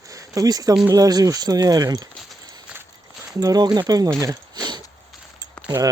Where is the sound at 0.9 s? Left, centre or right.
Right.